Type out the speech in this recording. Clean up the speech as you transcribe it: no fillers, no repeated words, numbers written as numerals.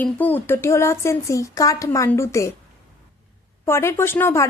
থিম্পু। উত্তরটি হলো option C, কাঠমান্ডুতে। পরের প্রশ্ন,